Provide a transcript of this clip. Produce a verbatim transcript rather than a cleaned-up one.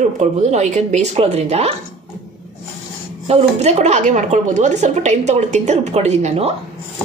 ರುಬ್ಕೊಳ್ಬೋದು ನಾವು, ಯಾಕಂದ್ರೆ ಬೇಯಿಸ್ಕೊಳ್ಳೋದ್ರಿಂದ ನಾವು ರುಬ್ಬದೆ ಕೂಡ ಹಾಗೆ ಮಾಡ್ಕೊಳ್ಬೋದು. ಅದು ಸ್ವಲ್ಪ ಟೈಮ್ ತಗೊಳುತ್ತೆ ಅಂತ ರುಬ್ಕೊಂಡಿದ್ದೀನಿ ನಾನು.